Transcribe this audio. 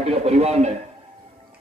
परिवार ने।